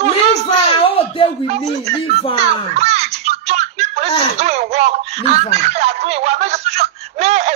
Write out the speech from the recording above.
Leave her, oh, dey with me. Leave her. Wait for judge, make police do im work. And Leave her. make lawyer do im work. Make social, make.